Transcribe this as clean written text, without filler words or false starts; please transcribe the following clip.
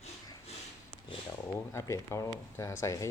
เดี๋ยวอัปเดตเขาจะใส่ให้